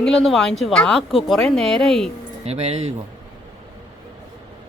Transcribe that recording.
ഒന്ന് വാങ്ങിച്ച് വാക്കു, കൊറേ നേരായി. ഞാൻ പേര് എഴുതിക്കോ.